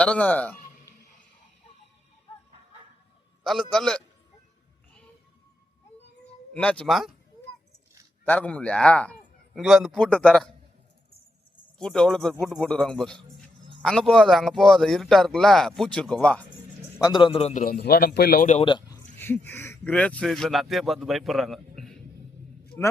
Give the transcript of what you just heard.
இறங்க. தள்ளு தள்ளு. என்னாச்சுமா? திறக்க முடியலையா? இங்கே வந்து பூட்டை தர. பூட்டு எவ்வளோ பேர் பூட்டு போட்டுக்கிறாங்க பாரு. அங்கே போகாத, அங்கே போகாத, இருட்டாக இருக்குல்ல, பூச்சி இருக்கும். வா, வந்துடு வந்துடு வந்துடு வந்துடு. வா, நம்ம போயிடல. ஓடியா ஓடியா. கிரேஸ் இந்த நத்தையை பார்த்து பயப்படுறாங்க. என்ன?